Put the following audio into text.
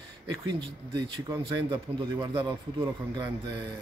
E quindi ci consente appunto di guardare al futuro con grande